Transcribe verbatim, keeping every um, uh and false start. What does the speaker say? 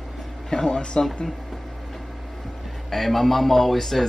Y'all want something? Hey, my mama always says